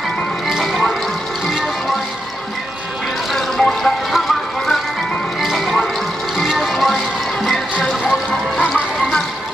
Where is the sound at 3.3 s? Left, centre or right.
Centre.